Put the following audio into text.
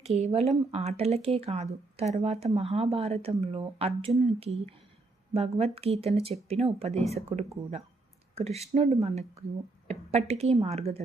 కేవలం ఆటలకే కాదు, తర్వాత మహాభారతంలో అర్జునునికి భగవద్గీతను చెప్పిన ఉపదేశకుడు కూడా. కృష్ణుడు మనకు ఎప్పటికీ మార్గదర్శకుడు.